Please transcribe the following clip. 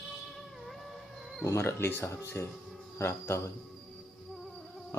उमर अली साहब से राब्ता हुई।